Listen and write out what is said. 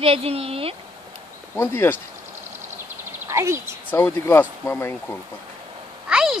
Vede nimic? Unde ești? Aici. Se aude glasul, mama e încolo, parcă. Aici.